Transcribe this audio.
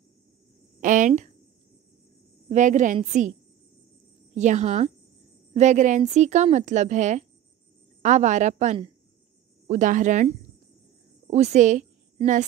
And vagrancy. यहाँ वैग्रेंसी का मतलब है आवारापन। उदाहरण, उसे।